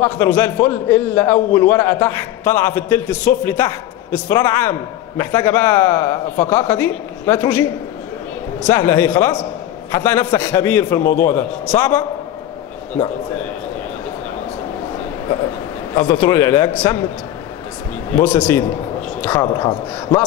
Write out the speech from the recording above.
أخضر وزي الفل، الا أول ورقة تحت طالعه في التلت السفلي تحت اصفرار عام، محتاجه بقى فقاقه دي نيتروجين. سهلة اهي خلاص، هتلاقي نفسك خبير في الموضوع ده. صعبة؟ نعم. أفضل طرق العلاج سمت. بص يا سيدي، حاضر حاضر. نقص.